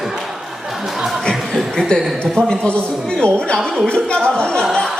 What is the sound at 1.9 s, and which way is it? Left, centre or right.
A man's voice, left.